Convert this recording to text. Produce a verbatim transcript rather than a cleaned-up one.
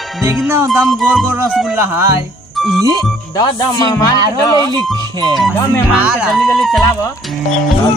देखी ना दम गोल गोल रसगुल्ला है। ई द द मेहमान के द। सिंघारो ले लिखे। द मेहमान के जल्दी जल्दी चलाव।